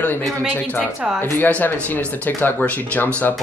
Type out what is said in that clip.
We were making TikTok. If you guys haven't seen it, it's the TikTok where she jumps up